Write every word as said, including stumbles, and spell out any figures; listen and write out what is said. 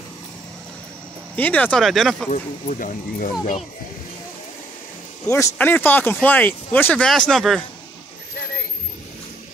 You need to start identifying. We're, we're done. You can go and go. Where's, I need to file a complaint. What's your V A S number?